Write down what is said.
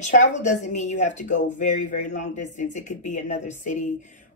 Travel doesn't mean you have to go very, very long distance. It could be another city.